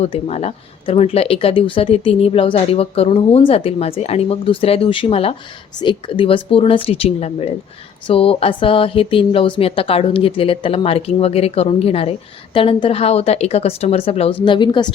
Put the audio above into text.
होते मला. तर म्हटलं एका दिवसात हे तिन्ही ब्लाऊज आरीवर्क करून होऊन जातील माझे आणि मग दुसऱ्या दिवशी मला एक दिवस पूर्ण स्टिचिंगला मिळेल. सो असं हे तीन ब्लाऊज मी आता काढून घेतलेले आहेत, त्याला मार्किंग वगैरे करून घेणार आहे. त्यानंतर हा होता एका कस्टमरचा ब्लाऊज, नवीन.